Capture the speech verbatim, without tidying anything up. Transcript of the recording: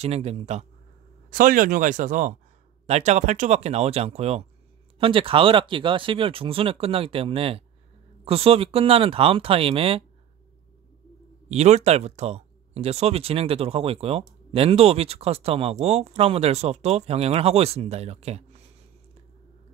진행됩니다. 설 연휴가 있어서 날짜가 팔 주밖에 나오지 않고요. 현재 가을 학기가 십이월 중순에 끝나기 때문에 그 수업이 끝나는 다음 타임에 일월 달부터 이제 수업이 진행되도록 하고 있고요. 넨도 오비츠 커스텀하고 프라모델 수업도 병행을 하고 있습니다. 이렇게.